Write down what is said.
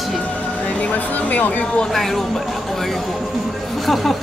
对，你们是没有遇过奈落本人，我们遇过。